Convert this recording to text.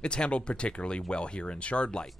It's handled particularly well here in Shardlight.